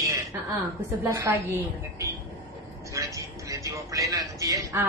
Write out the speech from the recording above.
Ha, pukul 11 pagi. Nanti korang plan lah nanti eh. Ah.